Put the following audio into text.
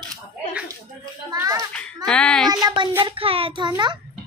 हाँ। वाला बंदर खाया था ना।